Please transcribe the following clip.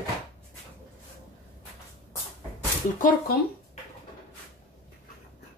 الكركم.